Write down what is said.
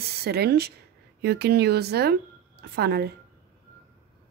Syringe, you can use a funnel.